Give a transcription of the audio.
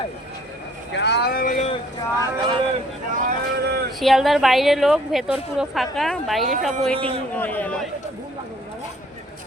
শিয়ালদার বাইরে লোক, ভেতর পুরো ফাঁকা, বাইরে সব ওয়েটিং হয়ে গেল।